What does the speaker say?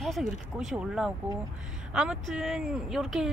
계속 이렇게 꽃이 올라오고, 아무튼 이렇게.